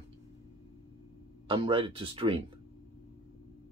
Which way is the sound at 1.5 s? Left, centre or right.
Centre.